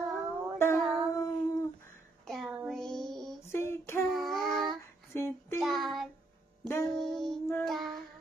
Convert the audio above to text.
เต่า สีขา สีตี เดินมา